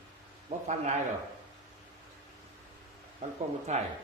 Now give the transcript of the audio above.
บ่ฟันหลายหรอก ฟันโค้งสุดท้าย